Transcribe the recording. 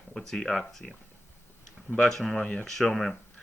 У цій акції. Бачимо, якщо ми